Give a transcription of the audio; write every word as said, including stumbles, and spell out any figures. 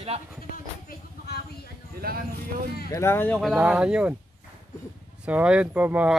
Kailangan yun. Kailangan yun, kailangan. Kailangan yun. So ayun po mga.